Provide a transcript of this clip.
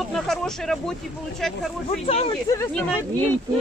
На хорошей работе, получать хорошие деньги, не на деньги.